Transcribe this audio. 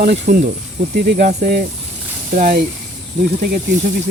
অনেক সুন্দর, প্রতিটি গাছে প্রায় 200 থেকে 300 পিস।